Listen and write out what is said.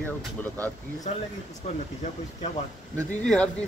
है, उनसे मुलाकात की है। सर, लेकिन इसका नतीजा कोई क्या बात? नतीजे हर चीज़।